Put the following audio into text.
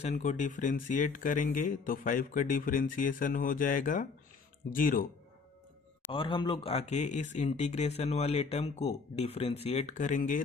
को डिफ्रेंशिएट करेंगे तो 5 का डिफ्रेंशिएशन हो जाएगा 0। और हम लोग आगे इस इंटीग्रेशन वाले टर्म को डिफ्रेंशिएट करेंगे।